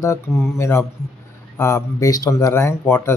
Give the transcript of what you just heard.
Based on the rank, what are